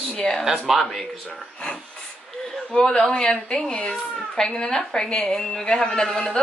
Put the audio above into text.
Yeah. That's my main concern. Well, the only other thing is pregnant or not pregnant, and we're gonna have another one of those.